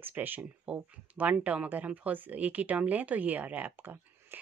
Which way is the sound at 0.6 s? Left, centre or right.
Right.